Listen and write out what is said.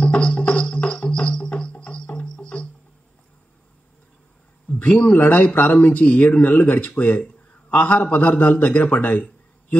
భీమ్ లడాయి ప్రారంభించి 7 నెలలు గడిచిపోయాయి. ఆహార పదార్థాలు దగ్గర పడ్డాయి.